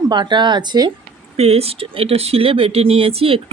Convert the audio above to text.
বাটা আছে পেস্ট, এটা শিলে বেটে নিয়েছি। একটু।